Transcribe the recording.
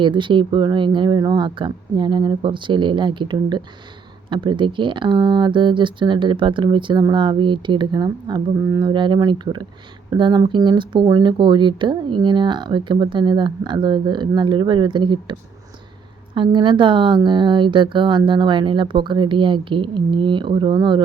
ഏത് ഷേപ്പ് വേണോ എങ്ങനെ വേണോ ആക്കാം. ഞാനങ്ങനെ കുറച്ച് ഇലയിലാക്കിയിട്ടുണ്ട്. അപ്പോഴത്തേക്ക് അത് ജസ്റ്റ് ഇഡ്ഡലി പാത്രം വെച്ച് നമ്മൾ ആവി കയറ്റിയെടുക്കണം. അപ്പം ഒരു അരമണിക്കൂർ ഇതാ നമുക്കിങ്ങനെ സ്പൂണിന് കോരിയിട്ട് ഇങ്ങനെ വെക്കുമ്പോൾ തന്നെ ഇതാ അതായത് നല്ലൊരു പരുവത്തിന് കിട്ടും. അങ്ങനെ ദാ അങ്ങനെ ഇതൊക്കെ എന്താണ് വയണയിലപ്പമൊക്കെ റെഡിയാക്കി. ഇനി ഓരോന്നോരോ.